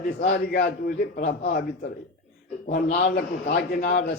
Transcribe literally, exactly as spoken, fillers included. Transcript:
మొదటిసారిగా చూసి ప్రభావితులయ్యారు. కొన్నాళ్లకు కాకినాడ.